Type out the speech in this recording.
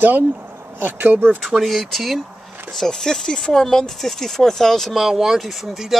Done October of 2018. So 54-month, 54,000 mile warranty from VW.